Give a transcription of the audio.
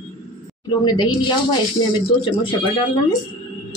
Kilo हमने दही लिया हुआ है, इसमें हमें 2 चम्मच शक्कर डालना है।